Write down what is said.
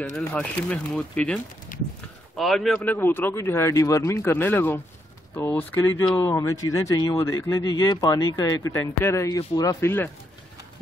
Channel Hashim Mahmood pigeon. आज मैं अपने कबूतरों की जो है डीवर्मिंग करने लगा हूँ, तो उसके लिए जो हमें चीज़ें चाहिए वो देख लीजिए। ये पानी का एक टैंकर है, ये पूरा फिल है।